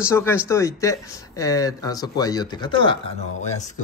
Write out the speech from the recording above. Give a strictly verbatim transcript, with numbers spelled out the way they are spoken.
紹介しておいて、えー、あそこはいいよって方は、あの、お安く。